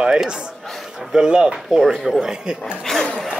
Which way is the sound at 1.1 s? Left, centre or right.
Right.